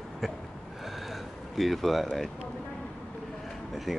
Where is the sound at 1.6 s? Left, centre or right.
Centre.